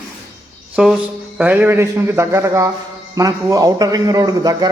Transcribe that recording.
So railway స్టేషన్కి దగ్గరగా, మనకు ఔటర్ రింగ్ రోడ్డుకు దగ్గర.